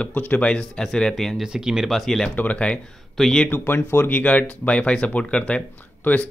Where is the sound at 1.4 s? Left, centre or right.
Centre.